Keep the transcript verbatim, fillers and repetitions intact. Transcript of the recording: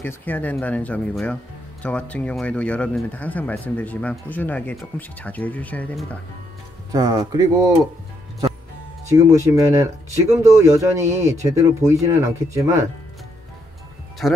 계속 해야 된다는 점이고요. 저 같은 경우에도 여러분들한테 항상 말씀드리지만 꾸준하게 조금씩 자주 해주셔야 됩니다. 자, 그리고 자, 지금 보시면은 지금도 여전히 제대로 보이지는 않겠지만.